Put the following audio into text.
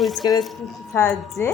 হুইস্কারের সাহায্যে।